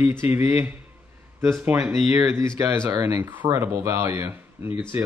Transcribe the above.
TV. At this point in the year, these guys are an incredible value. And you can see